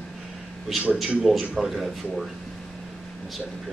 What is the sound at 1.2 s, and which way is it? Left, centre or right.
A man's voice, centre.